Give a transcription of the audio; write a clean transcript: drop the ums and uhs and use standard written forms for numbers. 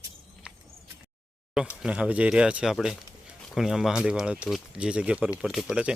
અને હવે જઈ રહ્યા છીએ આપણે ખૂણિયા મહાદેવવાળો ધોધ જે જગ્યા પર ઉપરથી પડે છે.